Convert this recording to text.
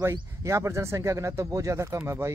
भाई यहाँ पर जनसंख्या का तो बहुत ज़्यादा कम है भाई।